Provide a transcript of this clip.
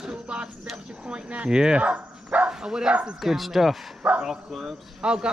Toolbox, is that what you're pointing at? Yeah. Oh, what else is Good down there? stuff. Golf clubs. Oh,